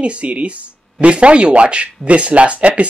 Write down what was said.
Miniseries before you watch this last episode.